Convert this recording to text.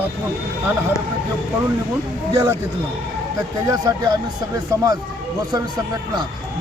दाखवून आणि हरपीत पळून निघून गेला तिथलं. तर त्याच्यासाठी आम्ही सगळे समाज, गोसावी संघटना.